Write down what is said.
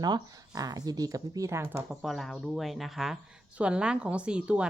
เนาะ ยินดีกับพี่ๆทางสปปลาวด้วยนะคะ ส่วนล่างของ 4 ตัว